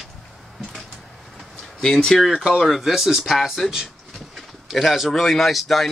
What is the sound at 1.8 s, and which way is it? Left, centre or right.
Speech, centre.